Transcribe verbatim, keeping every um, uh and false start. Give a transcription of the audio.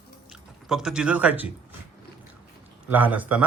फक्त चीजच खायची लहान असताना.